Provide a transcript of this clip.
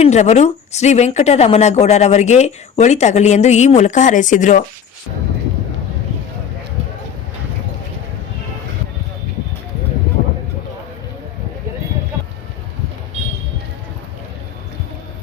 ರವರು ಶ್ರೀ ವೆಂಕಟರಮಣ ಗೌಡರವರಿಗೆ ಒಳಿತಾಗಲಿ ಎಂದು ಈ ಮೂಲಕ ಹಾರೈಸಿದರು.